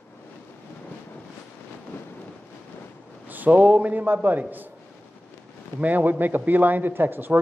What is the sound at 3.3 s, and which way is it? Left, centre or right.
A man's voice, right.